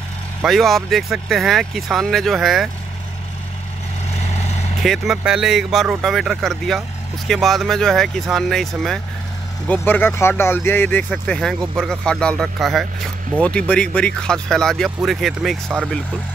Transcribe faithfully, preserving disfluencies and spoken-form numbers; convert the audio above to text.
भाइयों आप देख सकते हैं किसान ने जो है खेत में पहले एक बार रोटावेटर कर दिया, उसके बाद में जो है किसान ने इसमें गोबर का खाद डाल दिया। ये देख सकते हैं गोबर का खाद डाल रखा है, बहुत ही बारीक बारीक खाद फैला दिया पूरे खेत में एक सार बिल्कुल।